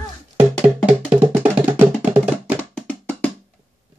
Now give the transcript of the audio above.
(no speech)